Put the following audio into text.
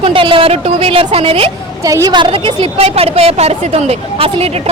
వెళ్ళేవారు. Two wheelers అనేది ఈ వరదకి స్లిప్ అయి పడిపోయే పరిస్థితి ఉంది. అసలు ఇటు.